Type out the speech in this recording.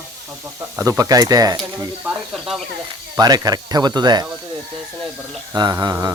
ಅದು ಪಕ್ಕ. ಅದು ಪಕ್ಕ ಐತೆ. ಪಾರೆ ಕರೆಕ್ಟಾಗಿ ಬರ್ತದೆ. ಪಾರೆ ಕರೆಕ್ಟಾಗಿ ಬರ್ತದೆ. ಬರ್ತದೆ, ವ್ಯತ್ಯಾಸನೇ ಬರಲ್ಲ. ಹಾಂ ಹಾಂ ಹಾಂ.